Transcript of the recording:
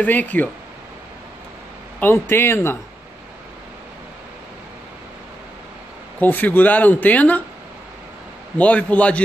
Vem aqui, ó. Antena. Configurar antena. Move para o lado.